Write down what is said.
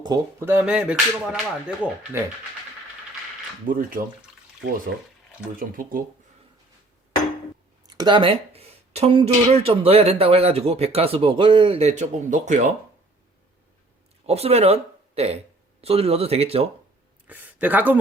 그 다음에 맥주로만 하면 안 되고, 네, 물을 좀 부어서 물을 좀 붓고, 그 다음에 청주를 좀 넣어야 된다고 해가지고 백화수복을 네, 조금 넣고요. 없으면은 네, 소주를 넣어도 되겠죠. 네, 가끔.